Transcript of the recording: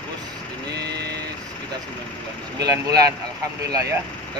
Ini sekitar 9 bulan. 9 bulan, alhamdulillah ya.